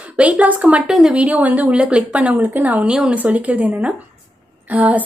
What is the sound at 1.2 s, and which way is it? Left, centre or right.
Speech, right.